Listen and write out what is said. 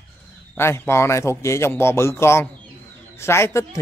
Đây, bò này thuộc về dòng bò bự con. Sái tích.